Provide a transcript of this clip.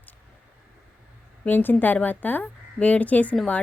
వేయించిన తర్వాత వేడి చేసిన వాటర్.